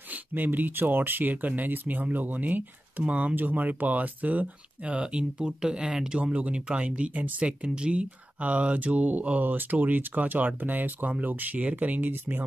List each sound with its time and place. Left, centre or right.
0.1 s speech: right
3.0 s speech: right
3.3 s speech: right